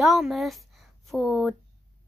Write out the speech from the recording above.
Yarmouth for.